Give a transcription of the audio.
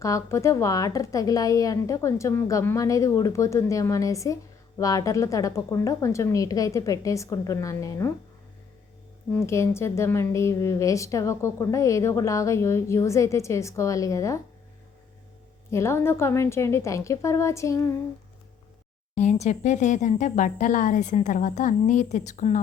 కాకపోతే వాటర్ తగిలాయి అంటే కొంచెం గమ్ అనేది ఊడిపోతుందేమో అనేసి వాటర్లో తడపకుండా కొంచెం నీట్గా అయితే పెట్టేసుకుంటున్నాను నేను. ఇంకేం చేద్దామండి, ఇవి వేస్ట్ అవ్వకోకుండా ఏదో ఒకలాగా యూజ్ అయితే చేసుకోవాలి కదా. ఎలా ఉందో కామెంట్ చేయండి. Thank you for watching. నేను చెప్పేది ఏదంటే బట్టలు ఆరేసిన తర్వాత అన్నీ తెచ్చుకున్న.